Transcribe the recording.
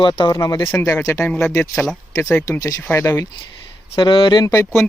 वातावरणामध्ये संध्याकाळच्या टायमिंगला देत चला, त्याचा एक तुमच्याशी फायदा होईल. Sir, rain pipe कोणत्या?